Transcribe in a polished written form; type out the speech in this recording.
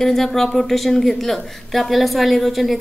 जर crop rotation घेतलं तर आपल्याला सॉईल इरोजन हे.